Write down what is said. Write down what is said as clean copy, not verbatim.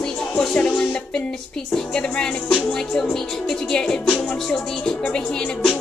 Foreshadowing the finished piece. Gather round if you wanna kill me. Get your gear if you wanna chill thee. Grab a hand if you.